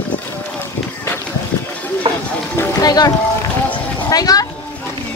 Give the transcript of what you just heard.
Tiger, tiger.